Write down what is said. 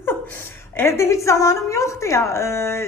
Evde hiç zamanım yoktu ya.